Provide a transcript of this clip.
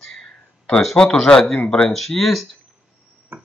То есть вот уже один branch есть.